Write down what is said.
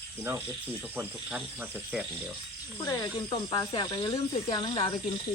พี่น้อง FC ทุกคนทุกท่านมาแซ่บๆเดี๋ยว ผู้ใดอยากกินต้มปลาแซ่บก็อย่าลืมซื้อแจ่วแมงดาไปกินคู่